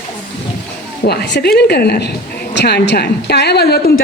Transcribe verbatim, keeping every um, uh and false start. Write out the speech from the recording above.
वा, सगळेजण करणार. छान छान, टाळ्या वाजवा तुमच्या.